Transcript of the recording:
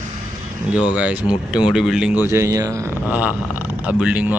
જો ગાઈસ, મોટી મોટી બિલ્ડિંગો છે અહીંયા. આ બિલ્ડિંગનો.